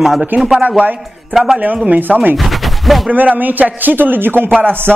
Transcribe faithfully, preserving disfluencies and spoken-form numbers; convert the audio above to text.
Aqui no Paraguai, trabalhando mensalmente. Bom, primeiramente, a título de comparação,